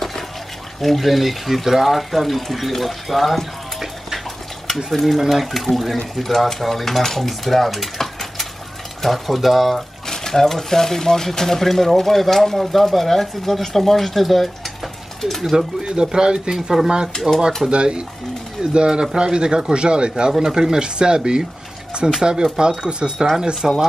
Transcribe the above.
Ugljenih hidrata, niti bilo šta. Mislim, ima nekih ugljenih hidrata, ali mahom zdravih. Tako da, evo sebi možete, na primjer, ovo je veoma dobar recept zato što možete da pravite informaciju, ovako, da napravite kako želite. Evo, na primjer, sebi sam stavio patku sa strane salatu.